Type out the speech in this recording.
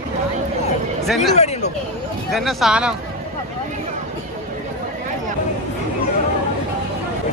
ഇതെന്നെ സാധനം?